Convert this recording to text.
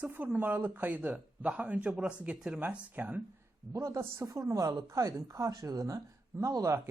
0 numaralı kaydı daha önce burası getirmezken burada 0 numaralı kaydın karşılığını null olarak.